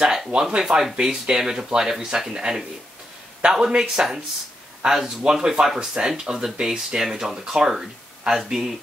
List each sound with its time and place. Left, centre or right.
0.3 s speech: centre
5.2 s speech: centre